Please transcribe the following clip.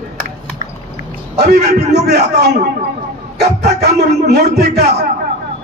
अभी मैं बिंदु पे आता हूं, कब तक हम मूर्ति का।